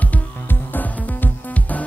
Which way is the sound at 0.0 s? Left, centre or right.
Left.